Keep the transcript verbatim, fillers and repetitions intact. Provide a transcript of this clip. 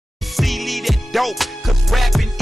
C leave that dope, cause rapping.